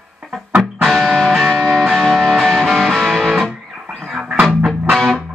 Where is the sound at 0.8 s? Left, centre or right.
Centre.